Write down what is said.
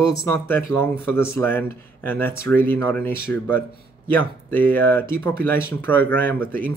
World's not that long for this land, and that's really not an issue. But yeah, the depopulation program with the